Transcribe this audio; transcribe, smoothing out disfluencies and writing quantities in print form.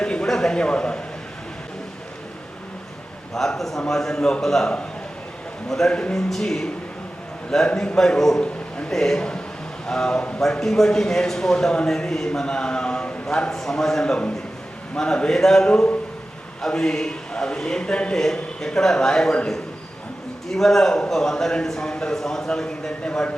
కూడా ధన్యవాదాలు. భారత సమాజం లోపల మొదటి నుంచి learning by rote అంటే బట్టి బట్టి నేర్చుకోవటం అనేది మన భారత సమాజంలో ఉంది. మన వేదాలు అవి ఏంటంటే ఎక్కడ రాయబడలేదు. ఇటీవల ఒక 100-200 సంవత్సరాల కిందటనే వాటిని.